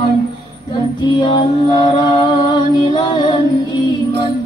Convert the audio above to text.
Gantian lara nilaian iman.